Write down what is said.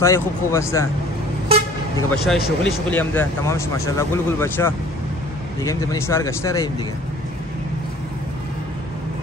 خوب خوب است دیگه. بچای شغلی شغلی هم ده تمامش، ماشاءالله گل گل بچا دیگه. هم ده منی شهر گشته رهیم دیگه.